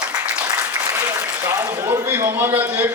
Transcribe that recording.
شاد ہور وی ہوواں گا جے۔